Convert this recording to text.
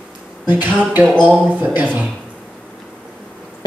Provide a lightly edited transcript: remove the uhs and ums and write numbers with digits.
They can't go on forever.